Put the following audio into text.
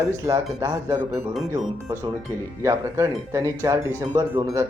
22,10,000 रुपये भरून घेऊन फसवणूक केली. या प्रकरणी त्यांनी 4 डिसेंबर 2000.